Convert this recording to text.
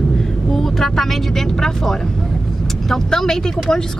O tratamento de dentro pra fora. Então também tem cupom de desconto.